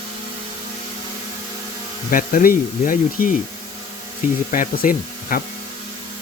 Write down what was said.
แบตเตอรี่เหลืออยู่ที่ 48%นะครับ